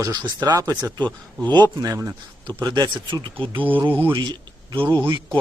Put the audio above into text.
Щось трапиться, то лопне, блін, то прийдеться цю таку дорогу.